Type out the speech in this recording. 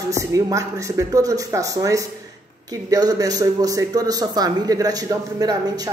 O sininho, marque para receber todas as notificações. Que Deus abençoe você e toda a sua família. Gratidão primeiramente a